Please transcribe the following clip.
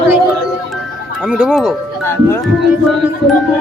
আমি ডোবাবো।